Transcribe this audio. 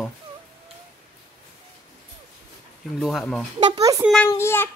Yung luha mo. Tapos nang iyak.